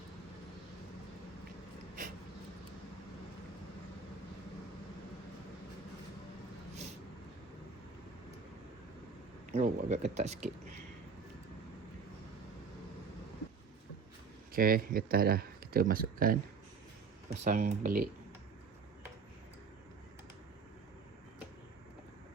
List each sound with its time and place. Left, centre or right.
9.5 s speech: right
14.5 s speech: right